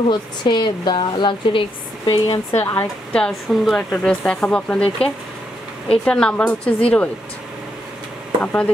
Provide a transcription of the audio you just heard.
হচ্ছে the luxury এক্সপেরিয়েন্সের আরেকটা সুন্দর একটা ড্রেস দেখাবো আপনাদেরকে। এটার নাম্বার হচ্ছে 08। আপনারা।